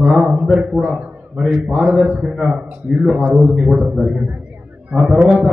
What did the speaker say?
అందరికి కూడా మరి పారదర్శకంగా ఇల్లు ఆ రోజున ఇవ్వటం జరిగింది. ఆ తర్వాత.